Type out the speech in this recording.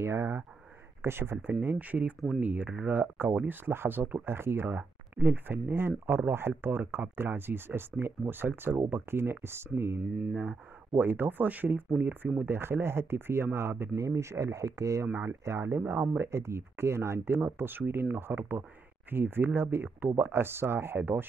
كشف الفنان شريف منير كواليس لحظاته الأخيرة للفنان الراحل طارق عبد العزيز أثناء مسلسل وبكينا اثنين. وإضافة شريف منير في مداخلة هاتفية مع برنامج الحكاية مع الإعلامي عمرو أديب: كان عندنا تصوير النهاردة في فيلا بأكتوبر الساعة 11.